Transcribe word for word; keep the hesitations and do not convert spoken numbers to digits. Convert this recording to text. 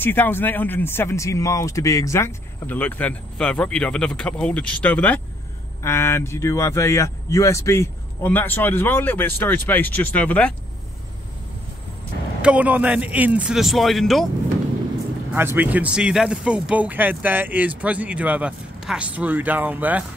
eighty thousand eight hundred and seventeen miles to be exact. Have a look then further up, you do have another cup holder just over there. And you do have a, uh, U S B on that side as well. A little bit of storage space just over there. Going on then into the sliding door. As we can see there, the full bulkhead there is present. You do have a pass through down there.